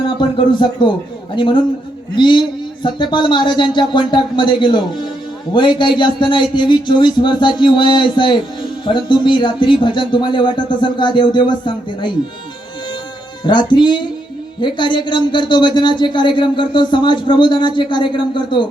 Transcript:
आपण करू शकतो. आणि म्हणून मी सत्यपाल महाराजांच्या कॉन्टॅक्ट मध्ये गेलो. वय काही जास्त नाही, 23-24 वर्षाची वय आहे साहेब. परंतु मी रात्री भजन, तुम्हाला वाटत असेल का देवदेवच सांगते, नाही, रात्री हे कार्यक्रम करतो, भजनाचे कार्यक्रम करतो, समाज प्रबोधनाचे कार्यक्रम करतो.